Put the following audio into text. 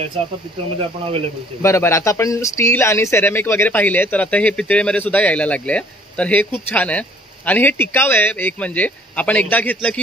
याचा आता पितळमध्ये आपण अवेलेबल केलं. बरोबर. आता आपण स्टील आणि सेरेमिक वगैरे पाहिले, तर आता हे पितळेमध्ये सुद्धा यायला लागले. तर हे खूप छान आहे आणि हे टिकाव आहे. एक म्हणजे आपण एकदा घेतलं की.